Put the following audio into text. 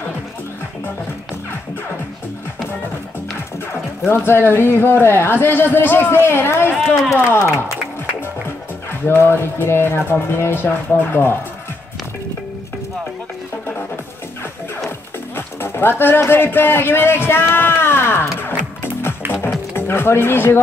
フロントサイドフリーフォール、アセンション360、ナイスコンボ。非常に綺麗なコンビネーションコンボ。バットフロントフリップ決めてきた。残り25。